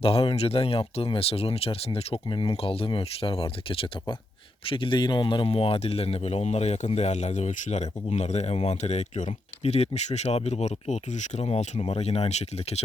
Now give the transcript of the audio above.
Daha önceden yaptığım ve sezon içerisinde çok memnun kaldığım ölçüler vardı keçe tapa. Bu şekilde yine onların muadillerini böyle onlara yakın değerlerde ölçüler yapıp bunları da envantere ekliyorum. 1.75 A1 barutlu 33 gram 6 numara yine aynı şekilde keçe.